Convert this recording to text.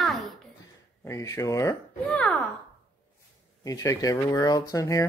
Are you sure? Yeah. You checked everywhere else in here?